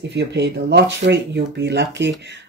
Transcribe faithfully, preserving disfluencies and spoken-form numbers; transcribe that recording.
If you pay the lottery, you'll be lucky.